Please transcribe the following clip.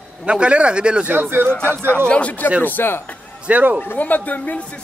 Na mkalera zibelo zéro. Zéro, zéro. Zéro. Zéro. Ngoma 2600.